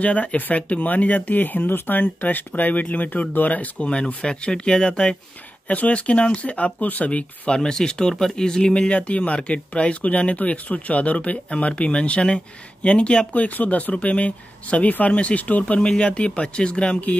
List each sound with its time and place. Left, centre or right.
0.0 s speech: left
5.7 s speech: left